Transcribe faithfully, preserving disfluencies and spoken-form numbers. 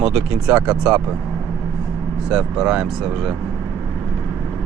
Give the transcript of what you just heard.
До кінця, кацапи. Все, впираємося вже.